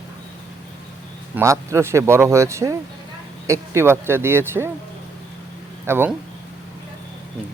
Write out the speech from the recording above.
মাত্র সে বড় হয়েছে, একটি বাচ্চা দিয়েছে এবং।